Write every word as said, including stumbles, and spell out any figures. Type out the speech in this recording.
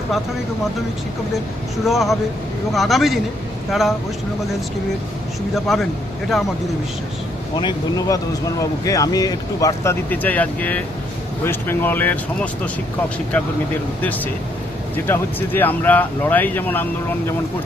প্রাথমিক ও মাধ্যমিক শিক্ষকদের সুরাহা হবে এবং আগামী দিনে তারা ওয়েস্ট বেঙ্গল হেলথ স্কিমের সুবিধা পাবেন, এটা আমার দৃঢ় বিশ্বাস। অনেক ধন্যবাদ ওসমান বাবুকে। আমি একটু বার্তা দিতে চাই আজকে ওয়েস্ট বেঙ্গলের সমস্ত শিক্ষক শিক্ষাকর্মীদের উদ্দেশ্যে, যেটা হচ্ছে যে আমরা লড়াই যেমন আন্দোলন যেমন করছি।